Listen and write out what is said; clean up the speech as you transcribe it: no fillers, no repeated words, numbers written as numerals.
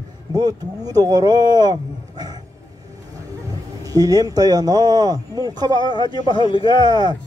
Бу туу доҕоро, илим тойоно, муҥха баһылыга.